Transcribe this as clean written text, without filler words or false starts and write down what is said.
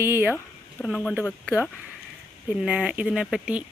ചെയ്യുക, ഒരെണ്ണം കൊണ്ട് വെക്കുക. പിന്നെ ഇതിനെപ്പറ്റി.